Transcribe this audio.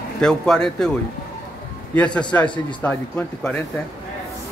Tem o 48. E essa saia você está de quanto? 40, é?